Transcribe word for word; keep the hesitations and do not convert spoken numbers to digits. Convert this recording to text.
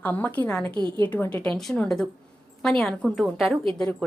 అమ్మకి నాన్నకి ఎటువంటి టెన్షన్ ఉండదు అని అనుకుంటూ ఉంటారు ఇద్దరు కూడా.